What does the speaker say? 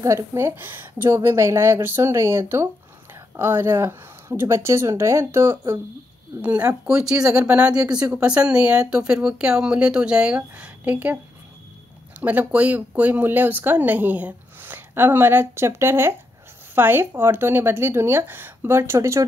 घर में जो भी महिलाएं अगर सुन रही हैं तो, और जो बच्चे सुन रहे हैं तो, आप कोई चीज़ अगर बना दिया किसी को पसंद नहीं आए तो फिर वो क्या मूल्य तो हो जाएगा, ठीक है, मतलब कोई मूल्य उसका नहीं है। अब हमारा चैप्टर है 5, औरतों ने बदली दुनिया। बहुत छोटे छोटे।